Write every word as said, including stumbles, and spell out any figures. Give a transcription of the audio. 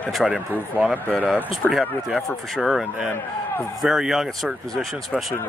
and try to improve upon it. But uh, I was pretty happy with the effort for sure, and, and we're very young at certain positions, especially in